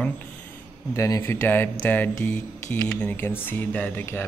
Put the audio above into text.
Then if you type the D key, then you can see that the